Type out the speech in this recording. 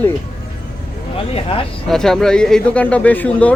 আচ্ছা, আমরা এই দোকানটা বেশ সুন্দর।